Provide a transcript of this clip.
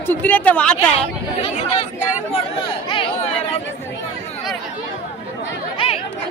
சுத்திரத்தை வாத்த.